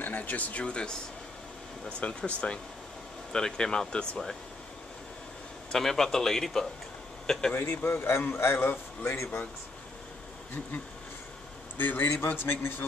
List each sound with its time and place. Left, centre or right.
0.0 s a man's voice: left; by 4.2 s centre
5.7 s a man's voice: centre
7.7 s a man's voice: left
11.8 s a man's voice: left